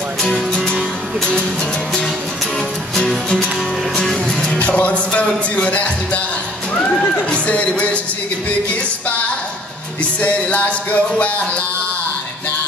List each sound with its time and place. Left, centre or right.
0.2 s music: centre
3.9 s music: centre
4.6 s music: left
6.7 s speech: left
10.2 s music: left